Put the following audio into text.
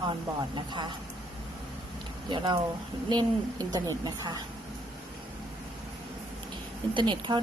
On board นะคะ เดี๋ยวเราเล่นอินเทอร์เน็ตนะคะ อินเทอร์เน็ตเข้า